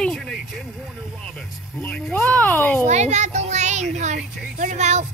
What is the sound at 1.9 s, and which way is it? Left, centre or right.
Speech, centre.